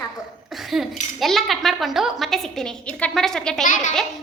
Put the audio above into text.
ಎಲ್ಲ ಕಟ್ ಮಾಡಿಕೊಂಡು ಮತ್ತೆ ಸಿಗ್ತೀನಿ. ಇದು ಕಟ್ ಮಾಡೋಷ್ಟೊತ್ತಿಗೆ ಟೈಮ್ ಇರುತ್ತೆ.